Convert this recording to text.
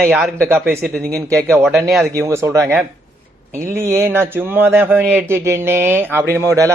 யாருக்கிட்டக்கா பேசிட்டு இருந்தீங்கன்னு கேட்க உடனே அதுக்கு இவங்க சொல்றாங்க, இல்லையே நான் சும்மா தான் ஃபோன் எடுத்துட்டு இருந்தேன் அப்படின்னு ஒரு.